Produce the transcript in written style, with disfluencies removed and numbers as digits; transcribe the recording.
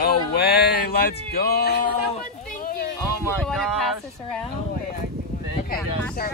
No way, let's go. Someone's thinking. Oh my gosh. Pass this around? Oh, yeah, I do. Thank you guys.